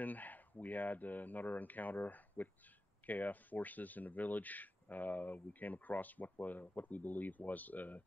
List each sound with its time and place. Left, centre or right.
0.0 s speech: left